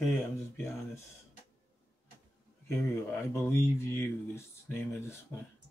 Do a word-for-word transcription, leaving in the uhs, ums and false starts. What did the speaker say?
Okay, I'm just be honest. Okay, here we go. I Believe You is the name of this one.